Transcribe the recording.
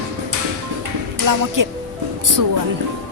เรามาเก็บสวน